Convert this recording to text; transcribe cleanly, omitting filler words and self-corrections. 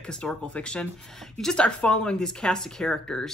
Historical fiction. You just are following these cast of characters.